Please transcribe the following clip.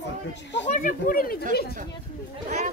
Похоже, бурый медведь.